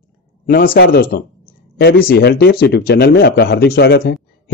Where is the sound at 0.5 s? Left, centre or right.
Left.